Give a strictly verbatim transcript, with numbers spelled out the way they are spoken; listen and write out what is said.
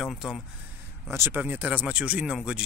Znaczy pewnie teraz macie już inną godzinę.